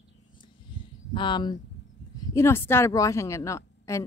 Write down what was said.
You know, I started writing it, and